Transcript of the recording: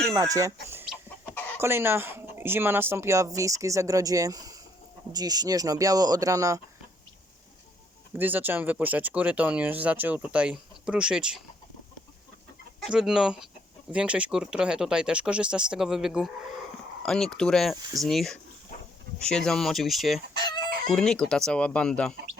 Klimacie. Kolejna zima nastąpiła w wiejskiej zagrodzie. Dziś śnieżno-biało od rana. Gdy zacząłem wypuszczać kury, to on już zaczął tutaj pruszyć. Trudno. Większość kur trochę tutaj też korzysta z tego wybiegu, a niektóre z nich siedzą oczywiście w kurniku, ta cała banda.